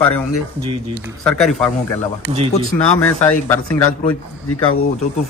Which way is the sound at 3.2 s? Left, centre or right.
Centre.